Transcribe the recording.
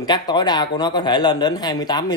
Cắt tối đa của nó có thể lên đến 28 mm.